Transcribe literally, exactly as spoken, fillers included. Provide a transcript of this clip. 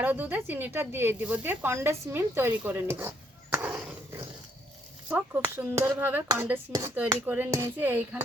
দুধে চিনিটা দিয়ে দিব, দিয়ে কন্ডেন্স মিল্ক তৈরি করে নিব। খুব সুন্দরভাবে কন্ডেন্স মিল্ক তৈরি করে নিয়েছি। এইখানে।